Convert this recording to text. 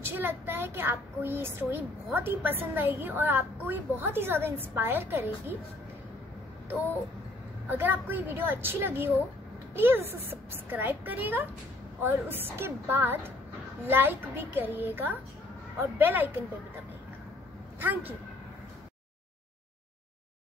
मुझे लगता है कि आपको ये स्टोरी बहुत ही पसंद आएगी और आपको ये बहुत ही ज़्यादा इंस्पायर करेगी। तो अगर आपको ये वीडियो अच्छी लगी हो तो प्लीज़ इसे सब्सक्राइब करिएगा और उसके बाद लाइक भी करिएगा और बेल आइकन पे भी दबाइएगा। Thank you.